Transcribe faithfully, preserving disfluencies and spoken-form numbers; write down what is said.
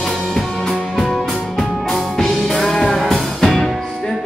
Be my step.